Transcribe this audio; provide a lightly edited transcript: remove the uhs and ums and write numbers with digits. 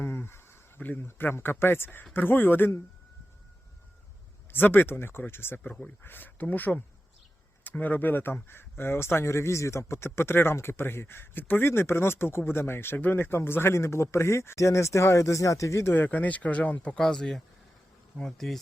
Блін, прям капець. Пергою один забито в них, коротше, все пергою. Тому що ми робили там останню ревізію, там по три рамки перги. Відповідно, і перенос пилку буде менше. Якби в них там взагалі не було перги, я не встигаю дозняти відео, як Аничка вже он показує. От дивіться.